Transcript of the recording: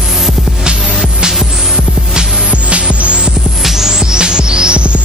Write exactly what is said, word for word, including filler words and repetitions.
(no speech)